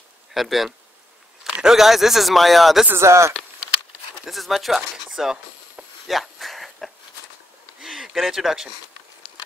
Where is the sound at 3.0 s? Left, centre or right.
Right.